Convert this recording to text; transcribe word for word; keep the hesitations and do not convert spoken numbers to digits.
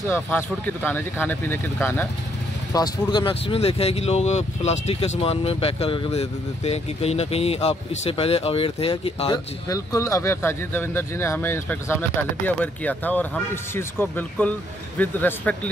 Fast food की दुकान है जी, खाने पीने की दुकान है। फास्ट फूड का मैक्सिमम देखा है कि लोग प्लास्टिक के सामान में पैक कर करके दे देते हैं, कि कहीं ना कहीं आप इससे पहले अवेयर थे कि आज? बिल्कुल अवेयर था जी। देवेंद्र जी ने हमें, इंस्पेक्टर साहब ने पहले भी अवेयर किया था और हम इस चीज़ को बिल्कुल विद रेस्पेक्ट।